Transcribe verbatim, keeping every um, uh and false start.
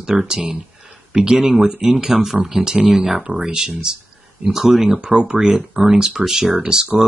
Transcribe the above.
thirteen, beginning with income from continuing operations, including appropriate earnings per share disclosure.